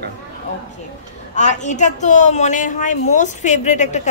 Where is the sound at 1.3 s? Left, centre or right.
Left.